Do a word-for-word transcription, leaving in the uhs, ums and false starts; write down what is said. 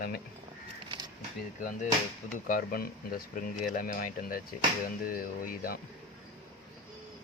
எல்லாமே. இப்போ இதுக்கு வந்து புது கார்பன், இந்த ஸ்ப்ரிங்கு எல்லாமே வாங்கிட்டு வந்தாச்சு. இது வந்து ஓஇ தான்.